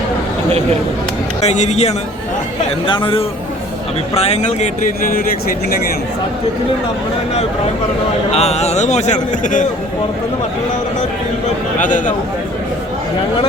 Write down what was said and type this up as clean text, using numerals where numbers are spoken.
കഴിഞ്ഞിരിക്കുകയാണ്. എന്താണൊരു അഭിപ്രായങ്ങൾ കേട്ടിട്ട് ഒരു എക്സൈറ്റ്മെന്റ് എങ്ങനെയാണ്? സത്യത്തിൽ നമ്മൾ തന്നെ അഭിപ്രായം പറയണ അത് മോശമാണ്. പുറത്തുനിന്ന് മറ്റുള്ളവരുടെ ഒരു ഫീൽ. അതെ. ഞങ്ങൾ.